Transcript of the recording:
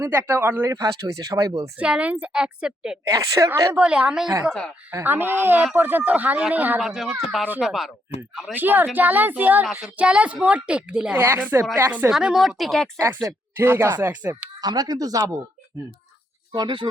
কিন্তু একটা already first হয়েছে, সবাই বলছে। Challenge accepted. Accepted. আমি বলি, আমি হ্যাঁ। আচ্ছা, আমি এ পর্যন্ত হারি নেই, হারবো। এখন বাজে হচ্ছে 12টা 12। আমরা এই content sure, challenge sure, challenge মোট টিক দিলাম। Accept, accept. আমি মোট tick accept. Accept, ঠিক আছে, অ্যাকসেপ্ট। আমরা কিন্তু যাব। কন্টেন্ট।